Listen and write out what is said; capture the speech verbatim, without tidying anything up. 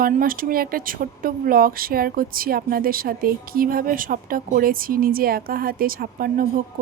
জন্মাষ্টমীর একটা ছোট্ট ব্লগ শেয়ার করছি আপনাদের সাথে, কিভাবে সবটা করেছি নিজে একা হাতে ছাপ্পান্ন ভোগ।